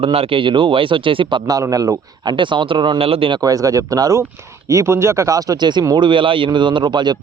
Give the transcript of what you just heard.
2.5 కేజీలు, వయసు వచ్చేసి 14 నెలలు, అంటే సంవత్సరం 2 నెలలు దీని యొక్క వయసుగా చెప్తున్నారు. ఈ పుంజు యొక్క కాస్ట్ వచ్చేసి 3,800 రూపాయలు.